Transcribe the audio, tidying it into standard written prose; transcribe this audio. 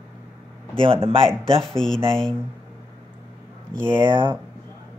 Then with the Mike Duffy name. Yeah.